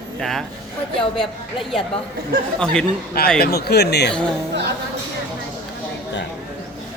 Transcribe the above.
จ้า พ่อเจียวแบบละเอียดบ่ เอาเห็น อาบแต่เมื่อคืนนี่ โอ้ จ้ะ